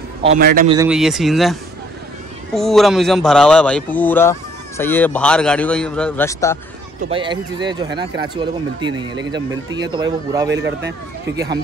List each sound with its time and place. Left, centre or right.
0.2 s speech: right
0.7 s a man's voice: centre
7.0 s speech: centre
10.5 s speech: right
11.3 s speech: centre